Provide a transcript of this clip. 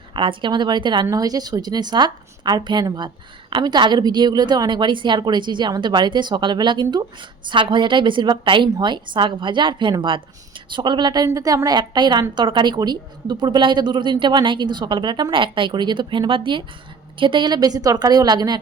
আর আজকে আমাদের বাড়িতে রান্না হয়েছে সজনে শাক আর ফ্যান ভাত। আমি তো আগের ভিডিওগুলোতে অনেকবারই শেয়ার করেছি যে আমাদের বাড়িতে সকালবেলা কিন্তু শাক ভাজাটাই বেশিরভাগ টাইম হয়, শাক ভাজা আর ফ্যান ভাত। সকালবেলা টাইমটাতে আমরা একটাই তরকারি করি, দুপুরবেলা হয়তো দুটো তিনটে বানাই, কিন্তু সকালবেলাটা আমরা একটাই করি। যেহেতু ফ্যান ভাত দিয়ে খেতে গেলে বেশি তরকারিও লাগে না।